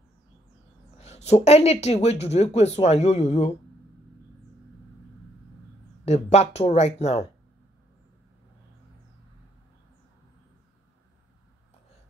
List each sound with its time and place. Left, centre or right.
0.9 s speech: left
6.0 s speech: left